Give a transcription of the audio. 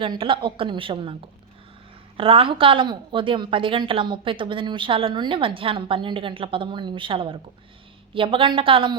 గంటల 1 నిమిషం నాకు. రాహుకాలము ఉదయం 10 గంటల 39 నిమిషాల నుండి మధ్యాహ్నం 12 గంటల 13 నిమిషాల వరకు. యమగండ కాలము.